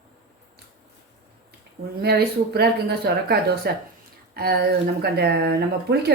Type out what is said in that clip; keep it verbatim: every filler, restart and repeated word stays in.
உண்மையாகவே சூப்பராக இருக்குங்க சொரக்காய் தோசை. நமக்கு அந்த நம்ம புளிக்க.